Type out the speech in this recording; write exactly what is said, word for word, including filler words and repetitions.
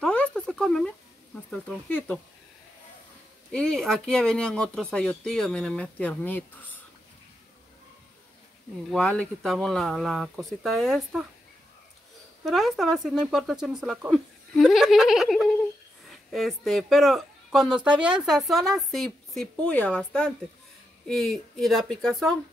Todo esto se come, mira, hasta el tronquito. Y aquí ya venían otros ayotillos, miren, más tiernitos. Igual le quitamos la, la cosita esta. Pero esta va así, no importa si no se la come. Este, pero cuando está bien sazona, sí, sí puya bastante. Y, y da picazón.